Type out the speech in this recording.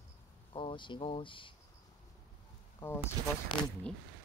ゴシゴシ。ゴシゴシ、ふにふに。